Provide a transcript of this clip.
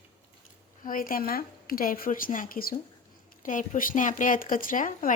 હવે તેમાં ડ્રાયફ્રૂટ્સ નાખીશું. ડ્રાયફ્રૂટ્સને આપણે અધકચરા.